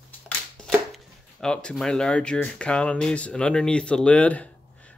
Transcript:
Out to my larger colonies, and underneath the lid,